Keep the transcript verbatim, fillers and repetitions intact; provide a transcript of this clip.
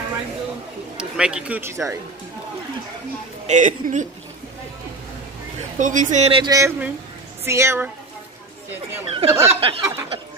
Make your coochie tight. And who be saying that, Jasmine? Sierra? Santana.